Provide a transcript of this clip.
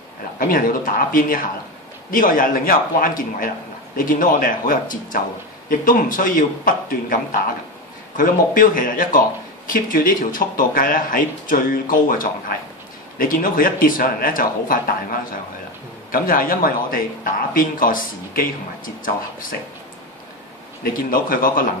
係啦，咁然後到打邊呢下啦，呢個又係另一個關鍵位啦。嗱，你見到我哋係好有節奏嘅，亦都唔需要不斷咁打嘅。佢嘅目標其實一個 keep 住呢條速度計咧喺最高嘅狀態。你見到佢一跌上嚟咧，就好快彈翻上去啦。咁就係因為我哋打邊個時機同埋節奏合適。你見到佢嗰個能。